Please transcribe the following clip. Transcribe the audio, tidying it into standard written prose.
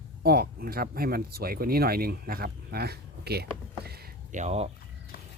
ออกนะครับ ให้มันสวยกว่านี้หน่อยนึงนะครับนะโอเค เดี๋ยว